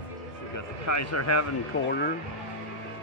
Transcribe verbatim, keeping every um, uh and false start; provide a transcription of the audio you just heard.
We've got the Kaiser Heaven corner.